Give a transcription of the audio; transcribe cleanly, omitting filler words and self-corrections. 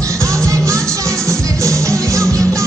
I'll take my chances if you get back.